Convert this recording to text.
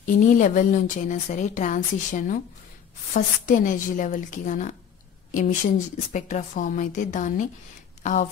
any level నుంచి అయినా సరే transition first energy లెవెల్కి గాన emission spectra form అయితే దాన్ని ఆ